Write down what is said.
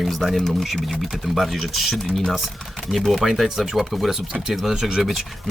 Zdaniem no musi być wbity, tym bardziej, że 3 dni nas nie było. Pamiętajcie, zostawić łapkę w górę, subskrypcję i dzwoneczek, żeby być